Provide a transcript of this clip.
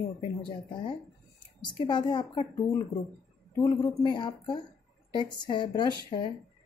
Open हो जाता है। उसके बाद है आपका tool group. Tool group में आपका टेक्स्ट है, ब्रश है।